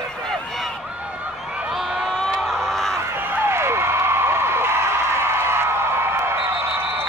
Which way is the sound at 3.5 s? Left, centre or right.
Right.